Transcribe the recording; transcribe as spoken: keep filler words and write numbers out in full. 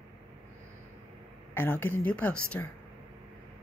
And I'll get a new poster.